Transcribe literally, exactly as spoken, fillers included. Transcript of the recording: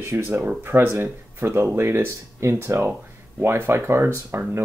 Issues that were present for the latest Intel Wi-Fi cards are no